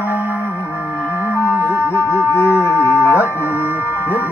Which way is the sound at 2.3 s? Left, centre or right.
Left.